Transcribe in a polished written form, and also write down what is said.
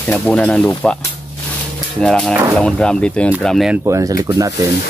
Tinabunan ng lupa. Sinarangan ng dalawang drum dito, yung drum na yan po, yan sa likod natin.